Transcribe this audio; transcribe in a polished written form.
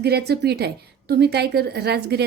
राजगिऱ्याचं पीठ आहे. तुम्ही काय राजगिऱ्या.